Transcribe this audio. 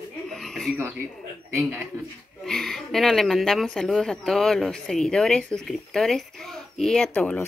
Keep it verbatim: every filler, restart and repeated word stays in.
Así como así, tenga. Bueno, le mandamos saludos a todos los seguidores, suscriptores y a todos los